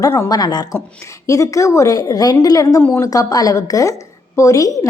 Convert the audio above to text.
ரொம்ப நல்லாயிருக்கும். இதுக்கு ஒரு 2லேருந்து 3 கப் அளவுக்கு பொரி.